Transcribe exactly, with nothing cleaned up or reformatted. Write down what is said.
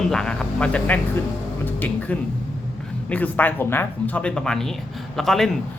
หลังอะครับ มันจะแน่นขึ้น มันจะเก่งขึ้น นี่คือสไตล์ผมนะ ผมชอบเล่นประมาณนี้ แล้วก็เล่น